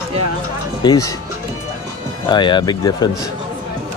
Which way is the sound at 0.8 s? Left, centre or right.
Centre.